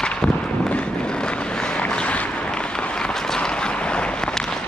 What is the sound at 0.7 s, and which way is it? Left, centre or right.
Vehicle, left.